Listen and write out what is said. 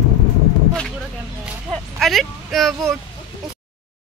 बहुत बुरा कैमरा है। अरे वो।